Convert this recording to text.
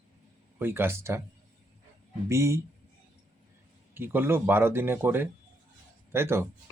ওই কাজটা। বি কি করলো? 12 দিনে করে, তাই তো?